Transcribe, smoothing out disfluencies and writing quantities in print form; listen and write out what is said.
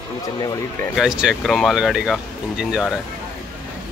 चलने वाली train. Guys check करो, मालगाड़ी का इंजन जा रहा है।